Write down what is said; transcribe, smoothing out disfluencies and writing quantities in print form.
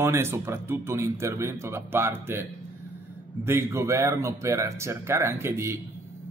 Soprattutto un intervento da parte del governo per cercare anche di